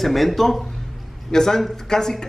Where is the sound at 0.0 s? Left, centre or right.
Centre.